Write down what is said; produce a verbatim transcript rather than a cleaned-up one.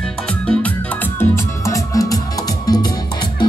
(no speech)